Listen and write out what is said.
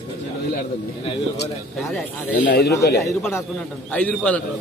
5 రూపాయలు. 5 రూపాయలు రాసుకున్నట్టు. 5 రూపాయలు.